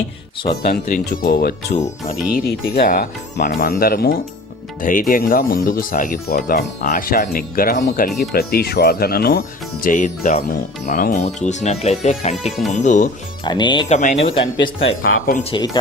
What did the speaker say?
స్వతంత్రించుకోవచ్చు. మరి ఈ రీతిగా మనమందరము ధైర్యంగా ముందుకు సాగిపోదాం. ఆశా నిగ్రహము కలిగి ప్రతి శోధనను జయిద్దాము. మనము చూసినట్లయితే కంటికి ముందు అనేకమైనవి కనిపిస్తాయి. పాపం చేయటానికి.